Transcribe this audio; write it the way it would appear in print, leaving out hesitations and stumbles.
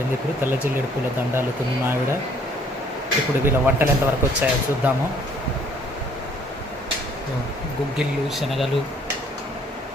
ఇప్పుడు తెల్ల జిల్లేడు పూల దండాలుతుంది మా ఆవిడ. ఇప్పుడు వీళ్ళ వంటలు ఎంతవరకు వచ్చాయో చూద్దాము. గుగ్గిళ్ళు, శనగలు.